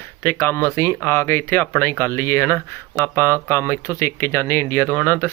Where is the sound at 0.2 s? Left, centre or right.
Left.